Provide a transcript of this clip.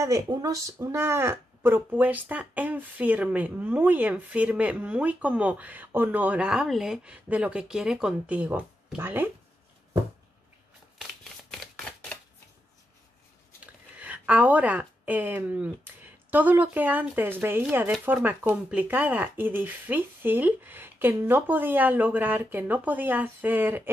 De una propuesta en firme, muy en firme, muy como honorable de lo que quiere contigo, ¿vale? Ahora, todo lo que antes veía de forma complicada y difícil, que no podía lograr, que no podía hacer.